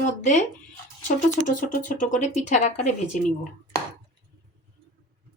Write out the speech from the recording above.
মধ্যে ছোট ছোট ছোট ছোট করে পিঠার আকারে ভেজে নিব।